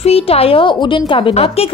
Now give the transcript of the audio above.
3 tier wooden cabinet. आपके।